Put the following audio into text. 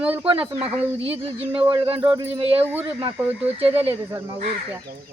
మొదలుకొని అసలు మాకు ఈదులు జిమ్మే వాళ్ళు కానీ రోడ్లు జిమ్మే ఏ ఊరు మాకు వచ్చేదే లేదు సార్ మా ఊరికి.